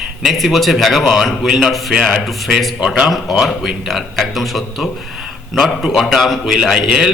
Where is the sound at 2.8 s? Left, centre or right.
Centre.